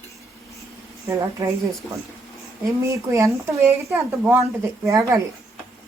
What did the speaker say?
ఇలా ట్రై చేసుకోండి. మీకు ఎంత వేగితే అంత బాగుంటుంది. వేగాలి.